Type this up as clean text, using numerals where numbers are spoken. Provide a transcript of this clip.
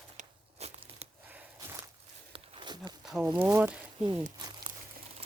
ลักเถาหมดนี่